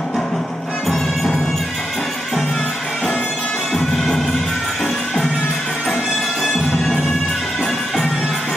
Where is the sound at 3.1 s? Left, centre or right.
Left.